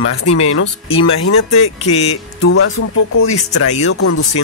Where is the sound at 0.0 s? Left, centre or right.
Left.